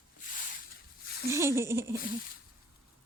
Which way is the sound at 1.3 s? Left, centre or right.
Centre.